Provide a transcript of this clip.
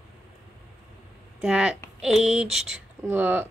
That aged look.